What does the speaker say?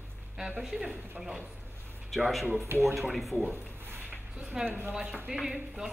Прочтите это, пожалуйста. Joshua 4:24. Иисус Навин, глава 4,